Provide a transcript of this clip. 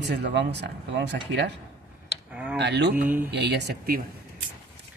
Entonces lo vamos a girar al look y ahí ya se activa.